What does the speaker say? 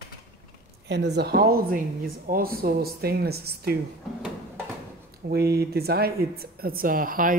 And the housing is also stainless steel. We design it as a high